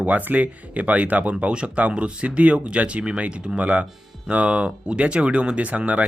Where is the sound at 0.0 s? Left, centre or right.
Right.